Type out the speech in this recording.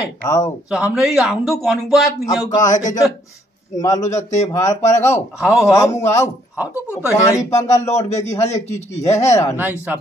हाओ। सो हमने ही आउन दो, कोनो बात नहीं है। अब का है कि जब मान लो जब त्योहार पर गओ, हाओ, हाओ। सामू आओ। हाओ, तो वो तो है। पानी पंगल लौटबे की हर एक चीज की है हैरानी। नहीं, सब।